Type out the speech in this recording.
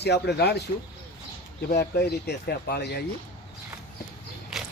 પછી આપણે જાણશું કે ભાઈ આ કઈ રીતે છે પાળિયા.